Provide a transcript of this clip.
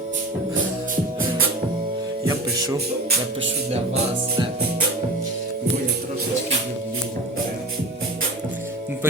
Я пишу для вас реп, бо я трошечки люблю реп. Ну,